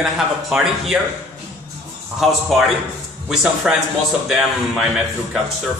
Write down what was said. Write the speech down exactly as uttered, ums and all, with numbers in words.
Gonna have a party here, a house party, with some friends. Most of them I met through Couchsurfing.